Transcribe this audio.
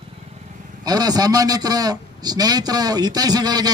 ಅವರ ಸಂಬಂಧಿಕರು, ಸ್ನೇಹಿತರು, ಹಿತೈಷಿಗಳಿಗೆ.